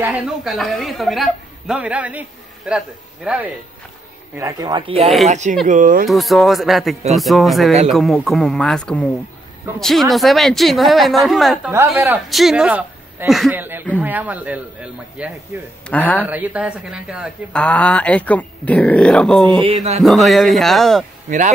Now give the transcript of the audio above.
Maquillaje nunca lo había visto, mira. No, mira, vení. Espérate, mira, ve. Mira qué maquillaje más chingón. Tus ojos, espérate, tus ojos se ven como más, como chinos se ven, normal. No, pero chinos. Pero, ¿cómo se llama el maquillaje aquí, ve? Ajá. Las rayitas esas que le han quedado aquí. Ah, es como de veras, bobo. Sí, no me había fijado. Mira.